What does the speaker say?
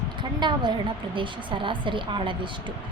ಖಂಡಾವರಣ ಪ್ರದೇಶ ಸರಾಸರಿ ಆಳವೆಷ್ಟು?